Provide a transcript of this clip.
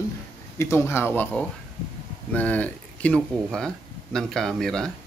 Itong hawak ko na kinukuha ng camera.